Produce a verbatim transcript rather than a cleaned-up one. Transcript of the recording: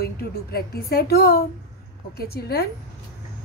Going to do practice at home. Okay, children?